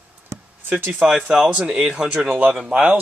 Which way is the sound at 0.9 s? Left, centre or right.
Centre.